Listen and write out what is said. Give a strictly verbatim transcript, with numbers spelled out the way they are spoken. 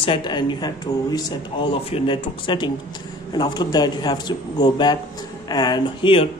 And you have to reset all of your network settings, and after that you have to go back, and here.